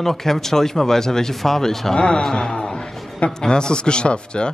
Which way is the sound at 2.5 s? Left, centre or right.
Left.